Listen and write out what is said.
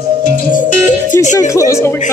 He's so close. Oh my god.